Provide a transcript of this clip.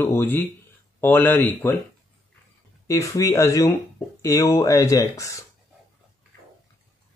OG all are equal. If we assume AO as x,